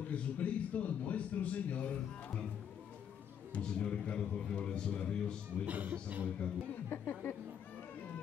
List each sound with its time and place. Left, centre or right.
0.1 s speech: left
3.6 s a man's voice: centre
5.7 s speech: right
6.9 s speech: left